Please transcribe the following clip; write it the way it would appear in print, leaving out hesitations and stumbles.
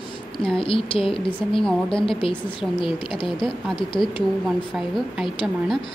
ഈ ഡിസെൻഡിങ് ഓർഡറിന്റെ ബേസിസിലൊന്ന് എഴുതി. അതായത് ആദ്യത്തേത് 215 ഐറ്റമാണ്.